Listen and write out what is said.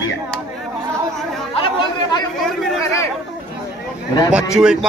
बच्चू एक बार।